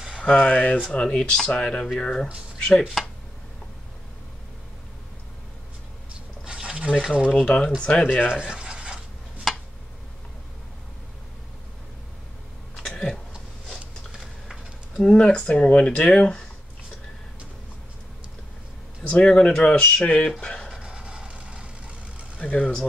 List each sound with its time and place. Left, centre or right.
0.2 s speech: left
2.8 s speech: centre
6.4 s a sound: centre
7.3 s speech: centre
8.3 s scratch: right
9.5 s a sound: centre
12.7 s throat clearing: centre
13.7 s a sound: centre
15.0 s speech: centre
19.0 s speech: centre
20.7 s vehicle: right
22.4 s speech: left